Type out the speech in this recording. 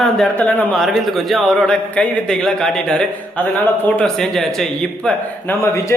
அந்த இடத்துல நம்ம அரவிந்த் கொஞ்சம் அவரோட கை வித்தைகளை காட்டிட்டாரு. அதனால போட்டோ சேஞ்ச் ஆயிடுச்சு. இப்ப நம்ம விஜய்.